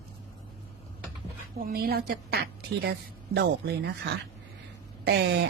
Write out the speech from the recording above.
พวงนี้เราจะตัดทีละดอกเลยนะคะ แต่